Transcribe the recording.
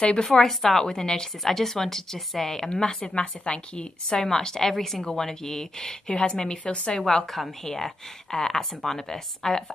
So before I start with the notices, I just wanted to say a massive, massive thank you so much to every single one of you who has made me feel so welcome here at St Barnabas. I've